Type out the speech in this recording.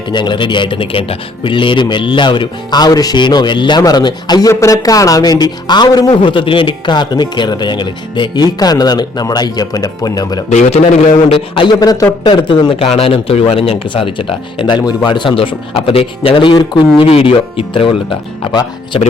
ഞങ്ങൾ റെഡിയായിട്ട് നിൽക്കേണ്ട. പിള്ളേരും എല്ലാവരും ആ ഒരു ക്ഷീണവും എല്ലാം മറന്ന് അയ്യപ്പനെ കാണാൻ വേണ്ടി ആ ഒരു മുഹൂർത്തത്തിന് വേണ്ടി കാത്തു നിൽക്കുകയായിരുന്നു ഞങ്ങൾ. ഈ കാണുന്നതാണ് നമ്മുടെ അയ്യപ്പന്റെ പൊന്നമ്പലം. ദൈവത്തിന്റെ അനുഗ്രഹം കൊണ്ട് അയ്യപ്പനെ തൊട്ടടുത്ത് നിന്ന് കാണാനും തൊഴുവാനും ഞങ്ങൾക്ക് സാധിച്ചിട്ടാ. എന്തായാലും ഒരുപാട് സന്തോഷം. അപ്പൊ ദേ ഞങ്ങളുടെ ഈ ഒരു കുഞ്ഞു വീഡിയോ ഇത്രേ ഉള്ളൂട്ടാ. അപ്പൊ ശബരി.